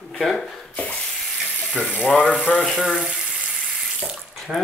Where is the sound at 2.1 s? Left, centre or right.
Left.